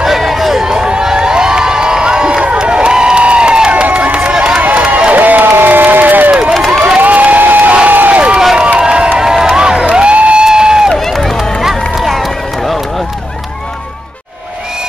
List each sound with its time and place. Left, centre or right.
0.0 s crowd: centre; by 3.8 s right
3.9 s run: right
4.6 s run: right
4.8 s crowd: right
5.1 s a sound: right
6.5 s crowd: centre
7.0 s crowd: right
8.5 s a sound: right
9.2 s crowd: centre
9.9 s music: right
10.4 s crowd: centre
10.9 s crowd: centre
11.9 s run: centre